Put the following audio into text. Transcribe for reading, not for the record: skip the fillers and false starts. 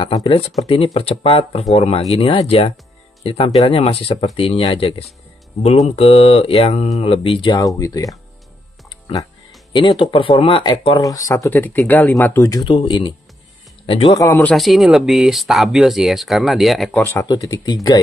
Tampilannya seperti ini, percepat performa gini aja. Jadi tampilannya masih seperti ini aja guys, belum ke yang lebih jauh gitu ya. Nah, ini untuk performa ekor 1.357 tuh ini. Dan juga kalau menurut saya sih ini lebih stabil sih guys, karena dia ekor 1.3.